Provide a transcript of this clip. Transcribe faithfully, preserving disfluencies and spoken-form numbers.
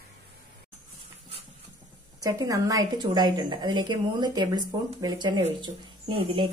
ചട്ടി നന്നായിട്ട് ചൂടായിട്ടുണ്ട്. അതിലേക്ക് മൂന്ന് ടേബിൾ സ്പൂൺ വെളിച്ചെണ്ണ ഒഴിച്ചു. ഇനി ഇതിലേക്ക്